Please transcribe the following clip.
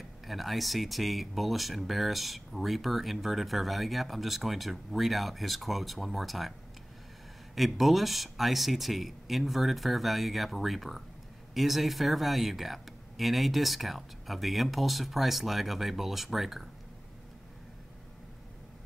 An ICT bullish and bearish Reaper inverted fair value gap. I'm just going to read out his quotes one more time. A bullish ICT inverted fair value gap Reaper is a fair value gap in a discount of the impulsive price leg of a bullish breaker.